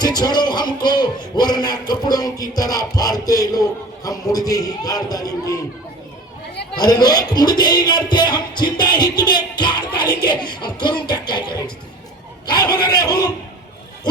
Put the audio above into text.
छोड़ो हमको, वरना कपड़ों की तरह फाड़ते लोग, हम मुर्दे ही गाड़ डालेंगे. अरे, लोग मुर्दे ही गाड़ते, हम जिंदा ही तुम्हें गाड़ डालेंगे. और करून टाक काय करायचं ते. काय होणार आहे होऊन?